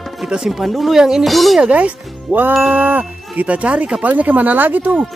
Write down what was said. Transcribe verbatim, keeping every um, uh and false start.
Kita simpan dulu yang ini dulu ya guys. Wah, kita cari kapalnya kemana lagi tuh.